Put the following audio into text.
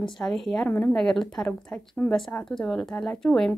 ለምሳሌ ሂያር ምንም ነገር ልታደርጉት አትችሉም። በሰዓቱ ትበሉታላችሁ ወይም።